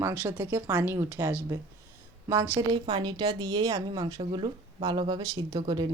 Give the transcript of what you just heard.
মাংস থেকে পানি উঠে আসবে। মাংসের এই পানিটা দিয়েই আমি মাংসগুলো ভালোভাবে সিদ্ধ করে নিই।